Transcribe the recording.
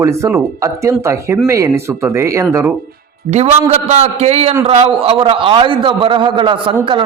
ಗೊಳಿಸಲು ಅತ್ಯಂತ ಹೆಮ್ಮೆ ಎನಿಸುತ್ತದೆ ಎಂದರು. ದಿವಂಗತ ಕೆಎನ್ ರಾವ್ ಅವರ ಆಯ್ದ ಬರಹಗಳ ಸಂಕಲನ.